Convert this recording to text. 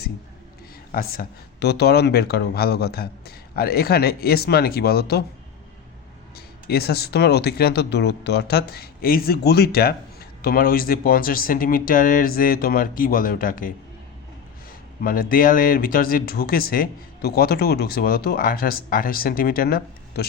আচ্ছা, তো ত্বরণ বের করো, ভালো কথা। আর এখানে এস মানে কি বলো তো? এস হচ্ছে তোমার অতিক্রান্ত দূরত্ব, অর্থাৎ এই যে গুলিটা তোমার ওই যে 50 সেন্টিমিটারের যে তোমার কি বলে ওটাকে, মানে দেয়ালের ভিতর যে ঢুকেছে, তো কতটুকু ঢুকছে বলো তো? 28 সেন্টিমিটার না? তো।